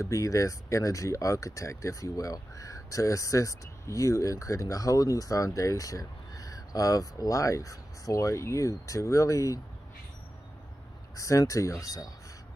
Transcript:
To be this energy architect, if you will, to assist you in creating a whole new foundation of life for you to really center yourself.